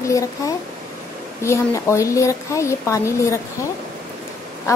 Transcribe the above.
ले रखा है, ये हमने ऑयल ले रखा है, ये पानी ले रखा है।